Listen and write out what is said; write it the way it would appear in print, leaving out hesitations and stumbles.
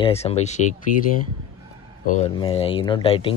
ऐसा भाई shake P रहे हैं और मैं डाइटिंग।